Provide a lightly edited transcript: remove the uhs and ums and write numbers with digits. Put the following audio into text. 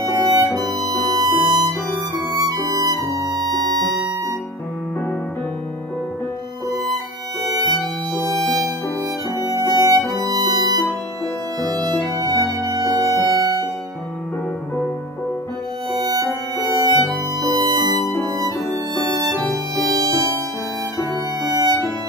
(no speech)